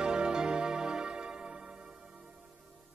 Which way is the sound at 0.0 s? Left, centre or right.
Right.